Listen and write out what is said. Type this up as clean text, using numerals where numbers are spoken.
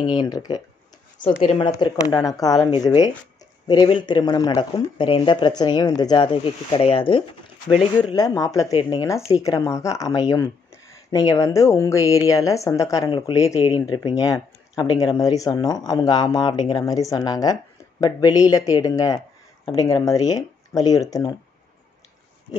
இருக்கு. ஸோ திருமணத்திற்குண்டான காலம் இதுவே. விரைவில் திருமணம் நடக்கும். வேறு எந்த பிரச்சனையும் இந்த ஜாதகிக்கு கிடையாது. வெளியூரில் மாப்பிள்ளை தேடினீங்கன்னா சீக்கிரமாக அமையும். நீங்கள் வந்து உங்கள் ஏரியாவில் சொந்தக்காரங்களுக்குள்ளேயே தேடின்னு இருப்பீங்க அப்படிங்கிற மாதிரி சொன்னோம். அவங்க ஆமாம் அப்படிங்கிற மாதிரி சொன்னாங்க. பட் வெளியில் தேடுங்க அப்படிங்கிற மாதிரியே வலியுறுத்தணும்.